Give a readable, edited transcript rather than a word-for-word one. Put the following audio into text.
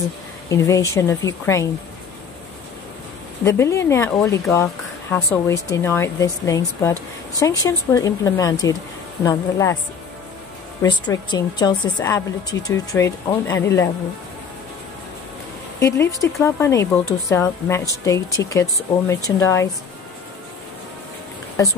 Invasion of Ukraine. The billionaire oligarch has always denied these links, but sanctions were implemented nonetheless, restricting Chelsea's ability to trade on any level. It leaves the club unable to sell match day tickets or merchandise, as